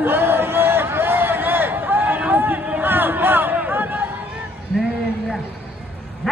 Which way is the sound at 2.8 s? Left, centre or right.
Right.